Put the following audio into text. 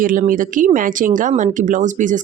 చీరల మీదకి మ్యాచింగ్గా మనకి బ్లౌజ్ పీసెస్.